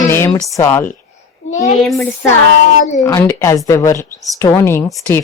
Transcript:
Named Saul. Named Saul. And as they were stoning Stephen.